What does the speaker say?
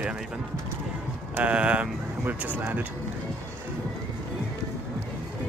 p.m. even. And we've just landed.